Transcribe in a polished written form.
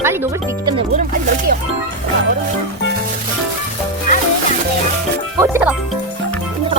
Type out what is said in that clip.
빨리 녹을 수 있기 때문에 얼음 빨리 넣을게요. 자, 얼음을. 아, 안 돼요. 어, 진짜 차가. 진짜 차가.